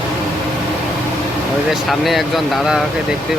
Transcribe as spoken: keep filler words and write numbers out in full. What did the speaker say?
ওই যে সামনে একজন দাদাকে দেখতে।